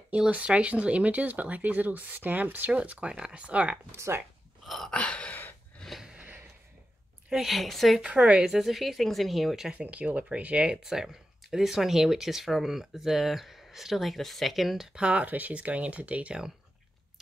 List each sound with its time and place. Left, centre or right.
0.1 s speech: centre
3.9 s speech: right
4.6 s gasp: centre
4.9 s gasp: centre
5.8 s a sound: centre
7.2 s speech: centre
8.0 s speech: centre
9.8 s speech: right; by 15.0 s centre
15.0 s speech: centre
15.2 s speech: right